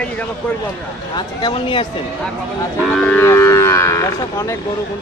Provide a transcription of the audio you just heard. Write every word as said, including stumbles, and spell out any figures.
করবো আমরা। আচ্ছা, কেমন নিয়ে আসছেন? আচ্ছা, এইমাত্র নিয়ে আসছেন। দর্শক, অনেক গরু।